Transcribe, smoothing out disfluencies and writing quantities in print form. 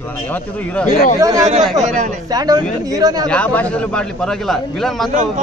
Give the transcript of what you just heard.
ಯಾವತ್ತಿದ್ರು hero. ಯಾವ ಭಾಷೆಯಲ್ಲಿ ಮಾಡ್ಲಿ ಪರವಾಗಿಲ್ಲ, ವಿಲನ್ ಮಾತ್ರ.